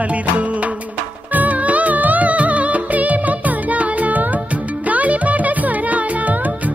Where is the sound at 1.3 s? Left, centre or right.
Right.